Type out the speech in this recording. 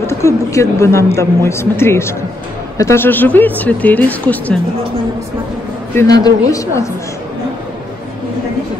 Вот такой букет бы нам домой. Смотри, Ишка. Это же живые цветы или искусственные? Ты на другой смотришь?